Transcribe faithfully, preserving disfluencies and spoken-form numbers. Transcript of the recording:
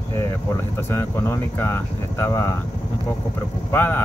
Eh, por la situación económica estaba un poco preocupada.